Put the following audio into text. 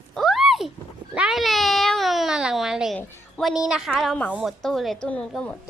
โอ้ยได้แล้วน้องน่ารักมากเลย วันนี้นะคะ เราเหมาหมดตู้เลยตู้นู้นก็หมด